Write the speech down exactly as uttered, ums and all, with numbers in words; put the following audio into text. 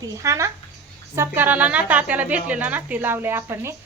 हा ना, सत्काराला ना तात्याला भेटलेला ना, ते लावले आपण.